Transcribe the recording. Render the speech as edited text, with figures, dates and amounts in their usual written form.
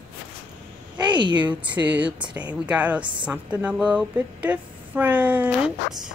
Hey YouTube, today we got something a little bit different.